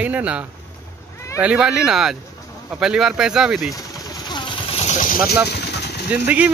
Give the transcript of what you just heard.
ना पहली बार ली ना आज, और पहली बार पैसा भी दी, मतलब जिंदगी।